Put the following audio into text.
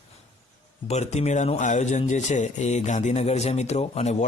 ભરતી મેળાનું આયોજન જે છે એ ગાંધીનગર છે મિત્રો, અને.